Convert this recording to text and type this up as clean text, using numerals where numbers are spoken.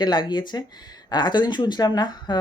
লাগিয়েছে। এতদিন শুনছিলাম না।